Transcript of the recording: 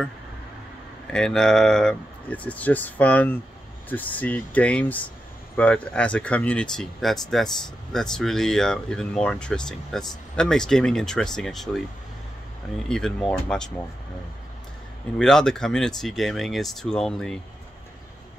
And it's just fun to see games, but as a community. That's really even more interesting. That makes gaming interesting, actually. I mean, even more, much more. And without the community, gaming is too lonely.